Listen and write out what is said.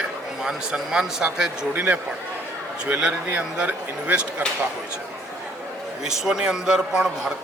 માન સન્માન સાથે જોડીને પણ જ્વેલરીની અંદર ઇન્વેસ્ટ કરતા હોય છે. વિશ્વની અંદર પણ ભારત.